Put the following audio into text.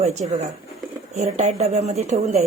ठेवायचे बघा, एअरटाईट डब्यामध्ये ठेवून द्यायचे.